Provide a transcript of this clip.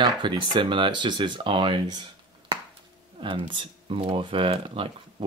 They are pretty similar, it's just his eyes and more of a, like